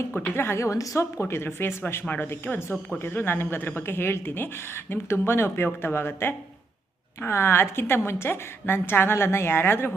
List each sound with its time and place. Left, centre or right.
0.2 s a woman's voice: left
1.2 s a woman's voice: left